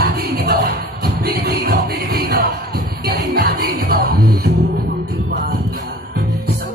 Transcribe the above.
Natin ito. Pilipino, Pilipino, galing natin ito. Tiwala.